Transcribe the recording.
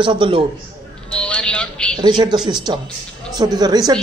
Of the load. Reset the system. So this is a reset.